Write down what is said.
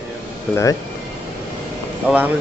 ल है। अब हाम्रो।